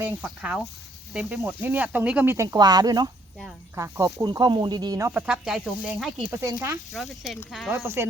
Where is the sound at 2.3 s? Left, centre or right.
Right.